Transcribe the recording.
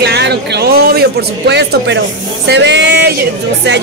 Claro, que obvio, por supuesto, pero se ve, o sea,